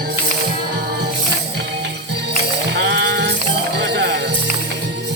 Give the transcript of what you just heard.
Pasada.